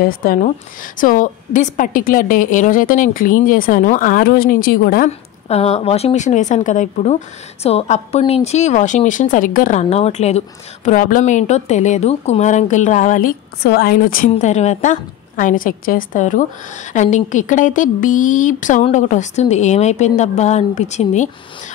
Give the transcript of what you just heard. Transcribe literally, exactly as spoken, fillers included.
చేస్తాను. So this particular day ఏ రోజైతే నేను క్లీన్ చేశానో ఆ రోజు నుంచి కూడా వాషింగ్ మిషన్ వేశాను కదా ఇప్పుడు, సో అప్పటి నుంచి వాషింగ్ మిషన్ సరిగ్గా రన్ అవ్వట్లేదు. ప్రాబ్లం ఏంటో తెలియదు. కుమార్ అంకుల్ రావాలి, సో ఆయన వచ్చిన తర్వాత ఆయన చెక్ చేస్తారు. అండ్ ఇంక ఇక్కడైతే బీప్ సౌండ్ ఒకటి వస్తుంది, ఏమైపోయిందబ్బా అనిపించింది.